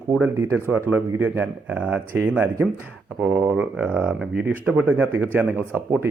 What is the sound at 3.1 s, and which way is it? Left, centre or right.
A man's voice, centre.